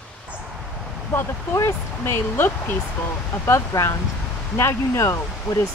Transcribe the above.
While the forest may look peaceful above ground, now you know what is